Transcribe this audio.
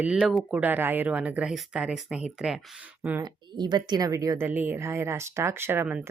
ಎಲ್ಲವೂ ಕೂಡ ರಾಯರು ಅನುಗ್ರಹಿಸ್ತಾರೆ ಸ್ನೇಹಿತರೆ. ಇವತ್ತಿನ ವಿಡಿಯೋದಲ್ಲಿ ರಾಯರ ಅಷ್ಟಾಕ್ಷರ ಮಂತ್ರ.